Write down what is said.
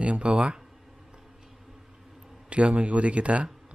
Yang bawah dia mengikuti kita.